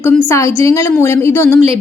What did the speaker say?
സാഹചര്യങ്ങൾ മൂലം ഇതൊന്നും.